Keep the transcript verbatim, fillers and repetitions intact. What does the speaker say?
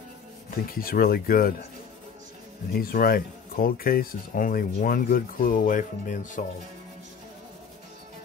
I think he's really good. And he's right. Cold case is only one good clue away from being solved.